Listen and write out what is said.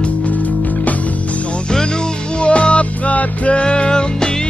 Quand je nous vois fraterniser.